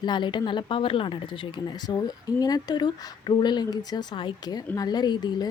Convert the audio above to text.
ലാലേട്ടൻ നല്ല പവറിലാണ് എടുത്ത് ചോദിക്കുന്നത്. സോ ഇങ്ങനത്തെ ഒരു റൂള് ലംഘിച്ച സായിക്ക് നല്ല രീതിയിൽ